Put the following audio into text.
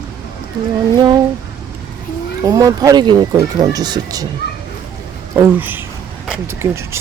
안녕, 안녕. 엄마 팔이 기니까 이렇게 만질 수 있지. 어우, 씨. 느낌 좋지.